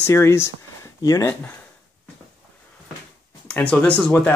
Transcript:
Series unit. And so this is what that